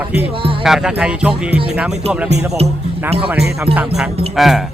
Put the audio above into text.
ที่ ครับ แต่ถ้าใครโชคดีคือน้ำไม่ท่วมแล้วมีระบบน้ำเข้ามาในนี้ทำ3 ครั้ง อ่า